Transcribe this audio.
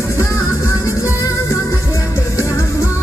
ถ้ามาแรงๆนอนตะแคงเด็กแค่หำหอ